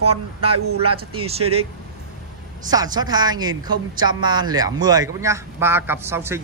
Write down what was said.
Con Daewoo Lacetti CDX sản xuất 2010 các bác nhá. Ba cặp song sinh.